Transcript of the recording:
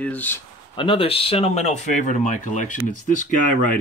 Is another sentimental favorite of my collection. It's this guy right